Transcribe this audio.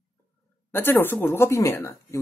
那这种事故如何避免呢？有